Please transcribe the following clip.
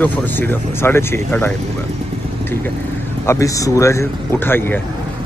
और सिर्फ 6:30 का टाइम हुआ है, ठीक है। अभी सूरज उठा ही है।